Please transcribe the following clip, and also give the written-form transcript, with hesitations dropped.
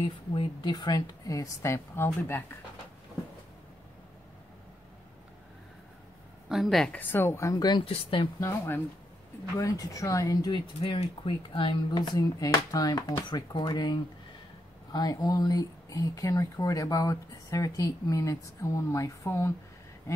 With different step. I'll be back. I'm back. So I'm going to stamp now. I'm going to try and do it very quick. I'm losing a time of recording. I only can record about 30 minutes on my phone.